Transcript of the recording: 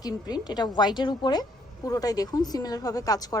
Skin print, এটা হোয়াইটের উপরে পুরোটাই দেখুন সিমিলার ভাবে কাজ করা।